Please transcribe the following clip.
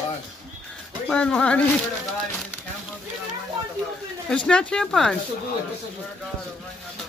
Come on, Lonnie. It's not tampons.